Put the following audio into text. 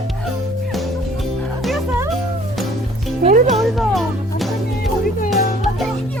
우리도, 우리도. 우리도요.